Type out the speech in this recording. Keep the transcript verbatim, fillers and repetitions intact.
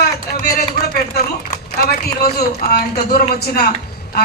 వేరేది కూడా పెడతాము. కాబట్టి ఈరోజు ఆ, ఇంత దూరం వచ్చిన.